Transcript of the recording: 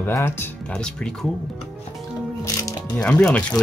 That is pretty cool. Yeah, Umbreon looks really